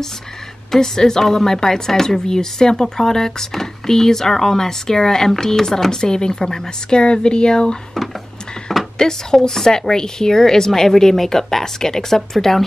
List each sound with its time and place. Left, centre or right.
0.7 s a woman's voice: centre
8.9 s a woman's voice: left